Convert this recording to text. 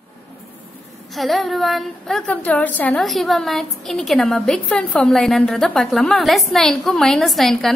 Hello everyone, welcome to our channel Hiba Maths. இன்னைக்கு நம்ம big friend formula என்னன்றத பார்க்கலாமா? +9க்கும் -9க்கான.